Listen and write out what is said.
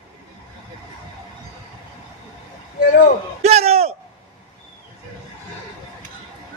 Piero! Piero!